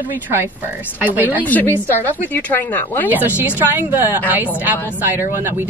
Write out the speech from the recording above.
We try first? I literally Should we start off with you trying that one? Yeah. So she's trying the iced apple cider one that we